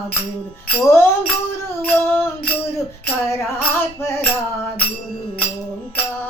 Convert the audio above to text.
Guru Om Guru Om Guru Paratpara Guru.